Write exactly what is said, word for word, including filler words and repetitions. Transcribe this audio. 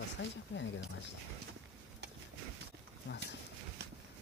最悪やねんけど、マジで。まずい。